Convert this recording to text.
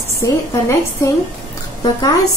Say the next thing, the car.